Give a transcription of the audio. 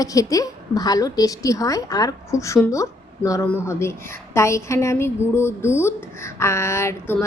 খেতে ভালো টেস্টি হয় আর খুব সুন্দর নরমও হবে। তাই এখানে আমি গুঁড়ো দুধ আর তোমার।